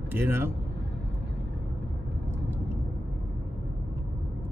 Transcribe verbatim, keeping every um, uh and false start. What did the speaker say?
You know?